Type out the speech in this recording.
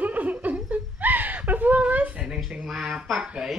Mlebu, Mas. Eneng sing mapak kae.